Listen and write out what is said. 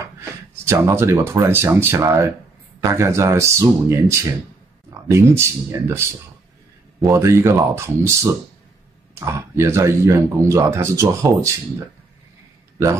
讲到这里，我突然想起来，大概在15年前啊，零几年的时候，我的一个老同事啊，也在医院工作啊，他是做后勤的，然